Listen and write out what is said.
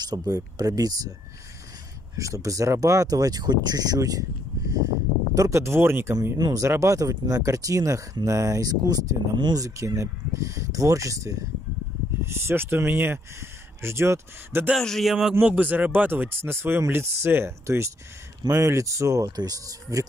Чтобы пробиться, чтобы зарабатывать хоть чуть-чуть. Только дворником, ну, зарабатывать на картинах, на искусстве, на музыке, на творчестве. Все, что меня ждет. Да даже я мог бы зарабатывать на своем лице, то есть мое лицо, то есть в